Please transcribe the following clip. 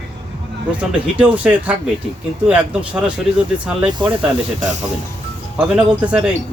প্রচণ্ড হিটেও সে থাকবে ঠিক, কিন্তু একদম সরাসরি যদি সানলাইট পড়ে তাহলে সেটা আর হবে না। হবে না বলতে স্যার এই